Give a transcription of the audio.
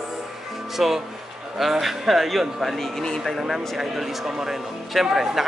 So, yun, bali, iniintay lang namin si Idol Isko Moreno. Siyempre,